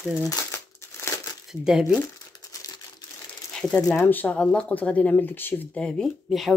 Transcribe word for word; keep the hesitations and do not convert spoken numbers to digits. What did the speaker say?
في الذهبي، حيت هذا العام ان شاء الله قلت غادي نعمل داكشي في الذهبي بحول.